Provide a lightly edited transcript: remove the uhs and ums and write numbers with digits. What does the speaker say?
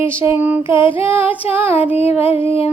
శంకరాచార్యవర్యం.